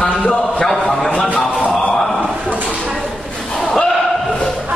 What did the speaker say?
小朋友们好。